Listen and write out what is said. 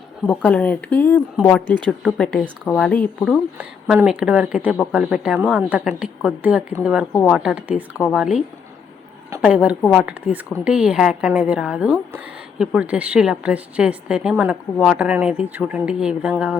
బొక్కలు అనేటివి బాటిల్ చుట్టూ పెట్టేసుకోవాలి. ఇప్పుడు మనం ఎక్కడి వరకు అయితే బొక్కలు పెట్టామో అంతకంటే కొద్దిగా కింది వరకు వాటర్ తీసుకోవాలి. పై వరకు వాటర్ తీసుకుంటే ఈ హ్యాక్ అనేది రాదు. ఇప్పుడు జస్ట్ ఇలా ప్రెస్ చేస్తేనే మనకు వాటర్ అనేది చూడండి ఏ విధంగా.